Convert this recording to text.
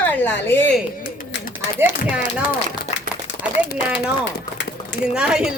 వెళ్ళాలి. అదే జ్ఞానం, అదే జ్ఞానం. ఇది నా ఇల్లు.